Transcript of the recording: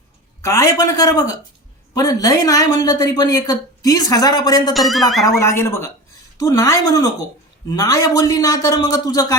काय पण कर बघ, पण लय नाही म्हणलं तरी पण एक 30,000पर्यंत तरी तुला करावं लागेल बघ. तू नाही म्हणू नको. नाही बोलली ना तर मग तुझं काय.